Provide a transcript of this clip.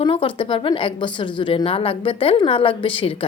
করতে পারবেন এক বছর জুড়ে, না লাগবে তেল, না লাগবে সিরকা।